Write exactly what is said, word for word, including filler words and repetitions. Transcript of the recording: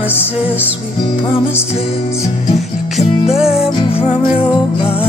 Promises, sweet promises, you kept them from your mind.